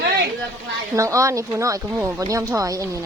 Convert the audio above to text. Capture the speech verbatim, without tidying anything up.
น้องอ้อนนี่ผู้น้อยก็หมู่บ่ยอมถอยอันนี้.